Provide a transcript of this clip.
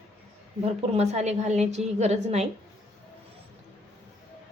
भरपूर मसाले घालण्याचीही गरज नाही.